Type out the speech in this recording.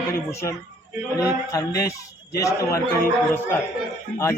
वारकरी भूषण आणि खानदेश ज्येष्ठ वारकरी पुरस्कार आज.